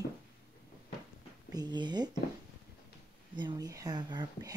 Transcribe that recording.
Bed. Then we have our